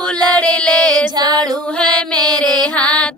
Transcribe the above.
लड़ ले, झाड़ू है मेरे हाथ।